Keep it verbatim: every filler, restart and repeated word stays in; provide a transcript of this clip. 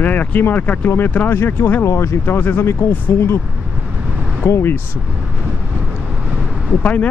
Né? Aqui marca a quilometragem e aqui o relógio, então às vezes eu me confundo com isso. O painel